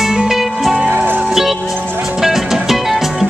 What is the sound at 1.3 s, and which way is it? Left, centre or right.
Music, centre.